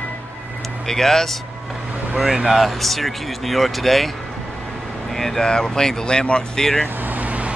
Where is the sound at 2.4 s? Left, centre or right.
Centre.